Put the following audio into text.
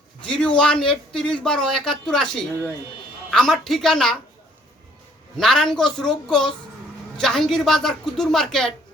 01830127180। আমার ঠিকানা নারায়ণগঞ্জ, রূপগঞ্জ, জাহাঙ্গীর বাজার, কুদুর মার্কেট।